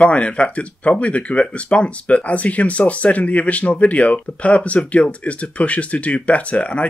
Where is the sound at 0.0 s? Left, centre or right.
Left.